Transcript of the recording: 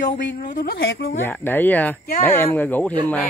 Vô biên luôn, tôi nói thiệt luôn á. Dạ, để em rủ thêm.